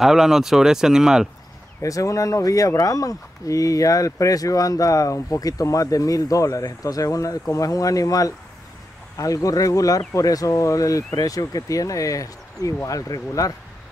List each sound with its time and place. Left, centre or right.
0.0 s speech: centre
1.8 s speech: left